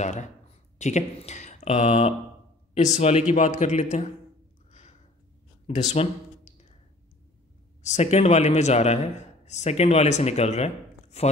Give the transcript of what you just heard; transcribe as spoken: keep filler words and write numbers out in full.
रहा है, ठीक है। आ, इस वाले की बात कर लेते हैं, this one second वाले में जा रहा है, सेकंड वाले से निकल रहा है।